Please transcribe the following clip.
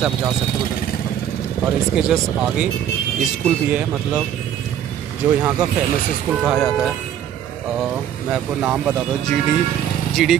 आप जा सकते हैं मतलब। और इसके जस्ट आगे स्कूल भी है, मतलब जो यहाँ का फेमस स्कूल कहा जाता है। मैं आपको नाम बता दूँ, GD।